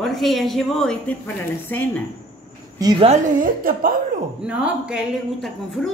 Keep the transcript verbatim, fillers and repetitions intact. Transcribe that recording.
Jorge ya llevó, este es para la cena. Y dale este a Pablo. No, porque a él le gusta con fruta.